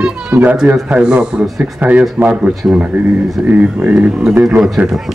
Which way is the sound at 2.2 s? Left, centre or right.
Centre.